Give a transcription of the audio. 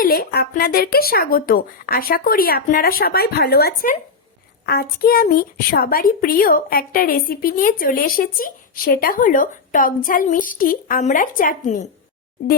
আপনাদেরকে স্বাগত। আশা করি আপনারা সবাই ভালো আছেন। আজকে আমি সবারই প্রিয় একটা রেসিপি নিয়ে চলে এসেছি, সেটা হলো টকঝাল মিষ্টি আমড়ার চাটনি।